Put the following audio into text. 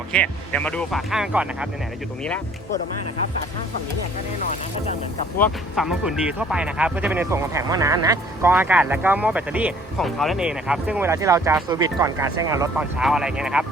โอเค เดี๋ยวมาดูฝาข้างกันก่อนนะครับไหนๆเราอยู่ตรงนี้แล้วเปิดออกมานะครับฝาข้างฝั่งนี้เนี่ยก็แน่นอนนะก็จะเหมือนกับพวก 360D ทั่วไปนะครับก็จะเป็นในส่วนของแผงหม้อน้ำนะกรองอากาศและก็หม้อแบตเตอรี่ของเขานั่นเองนะครับซึ่งเวลาที่เราจะ service ก่อนการใช้งานรถตอนเช้าอะไรเงี้ยนะครับ